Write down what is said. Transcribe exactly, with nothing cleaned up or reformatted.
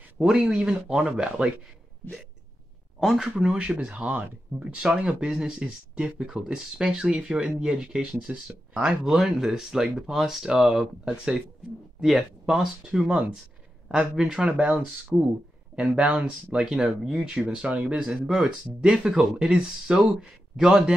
What are you even on about? Like, entrepreneurship is hard. Starting a business is difficult, especially if you're in the education system. I've learned this like the past, uh, I'd say, yeah, past two months. I've been trying to balance school and balance, like, you know, YouTube and starting a business. Bro, it's difficult. It is so goddamn